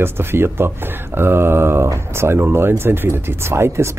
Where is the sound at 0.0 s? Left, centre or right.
Right.